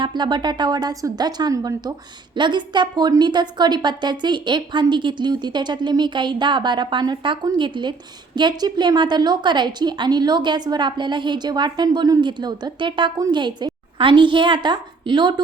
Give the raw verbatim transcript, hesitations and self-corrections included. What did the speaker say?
आपला बटाटा वडासुद्धा छान बनतो. लगेच त्या फोडणीतच कढीपत्त्याचे एक फांदी घेतली होती, त्याच्यातले मी काही दहा बारा पानं टाकून घेतलेत. गॅसची फ्लेम आता लो करायची आणि लो गॅसवर आपल्याला हे जे वाटण बनवून घेतलं होतं ते टाकून घ्यायचे आणि हे आता लो टू.